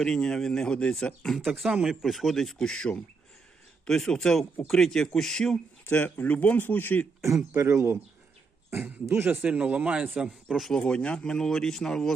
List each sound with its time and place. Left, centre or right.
0.0 s speech: centre
1.5 s speech: centre
5.9 s speech: left
7.5 s speech: right
8.7 s speech: right
9.4 s speech: centre
10.8 s speech: centre